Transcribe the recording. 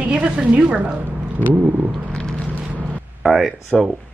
They gave us a new remote. Ooh. All right, so